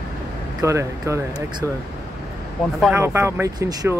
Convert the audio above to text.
Got it, got it. Excellent. One final how about making sure